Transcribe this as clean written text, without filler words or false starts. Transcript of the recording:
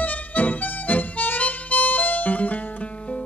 (no speech)